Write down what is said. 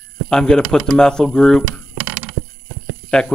I'm going to put the methyl group